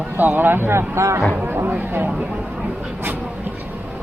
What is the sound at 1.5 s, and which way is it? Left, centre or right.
Speech, right.